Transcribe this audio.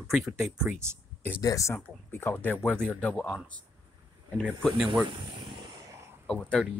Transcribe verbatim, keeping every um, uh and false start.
Preach what they preach. It's that simple because they're worthy of double honors. And they've been putting in work over thirty